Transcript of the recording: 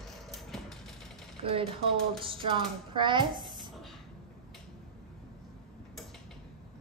Good hold, strong press.